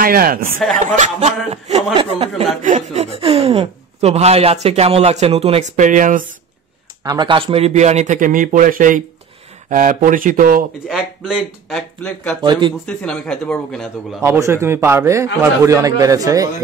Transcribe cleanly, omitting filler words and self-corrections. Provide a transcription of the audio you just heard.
Finance. আমার promotion না করলে চলবে। তো ভাই, আজকে কেমন লাগছে নতুন এক্সপেরিয়েন্স? আমরা কাশ্মীরি বিরিয়ানি থেকে মিরপুরে সেই পরিচিত এই যে এক প্লেট কাচ্চি, আমি বুঝতেছি না আমি খাইতে পারবো কিনা এতগুলো। অবশ্যই তুমি পারবে, তোমার ভুঁড়ি অনেক বেড়েছে।